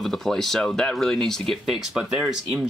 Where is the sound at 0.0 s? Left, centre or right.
Centre.